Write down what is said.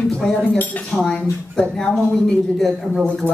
Planning at the time, but now when we needed it, I'm really glad.